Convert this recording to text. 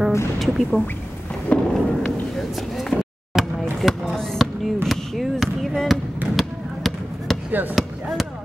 Two people. Oh my goodness, new shoes even? Yes.